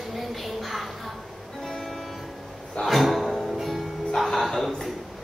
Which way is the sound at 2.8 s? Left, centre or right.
Centre.